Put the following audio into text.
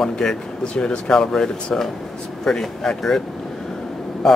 1 gig. This unit is calibrated, so it's pretty accurate.